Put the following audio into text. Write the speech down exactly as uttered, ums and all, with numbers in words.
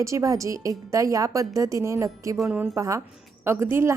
याची भाजी एकदा या पद्धतीने नक्की बनवून पहा. अगदी.